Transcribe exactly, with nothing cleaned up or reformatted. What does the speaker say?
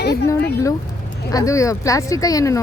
ಇದು ನೋಡು, ಬ್ಲೂ. ಅದು ಪ್ಲಾಸ್ಟಿಕ್ ಏನು.